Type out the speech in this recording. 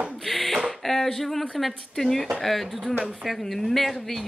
Je vais vous montrer ma petite tenue. Doudou m'a offert une merveilleuse.